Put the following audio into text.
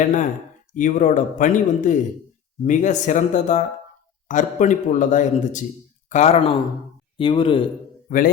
ஏன்னா இவரோட பணி மிக சிறந்ததாக அர்ப்பணிப்பு உள்ளதாக இருந்துச்சு. காரணம், இவர்.